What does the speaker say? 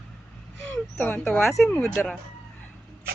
Tuwang-tuwa si Mudra.